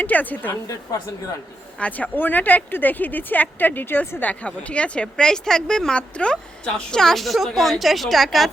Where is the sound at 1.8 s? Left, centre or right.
Left.